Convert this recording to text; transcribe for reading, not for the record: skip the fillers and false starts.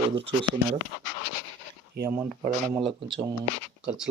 ఎదురు చూస్తున్నారు. ఈ అమౌంట్ పడడం వల్ల కొంచెం ఖర్చులు.